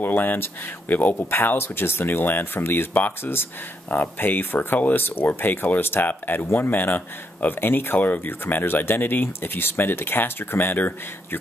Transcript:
Land. We have Opal Palace, which is the new land from these boxes. Pay for colorless or pay colorless tap. Add 1 mana of any color of your commander's identity. If you spend it to cast your commander, your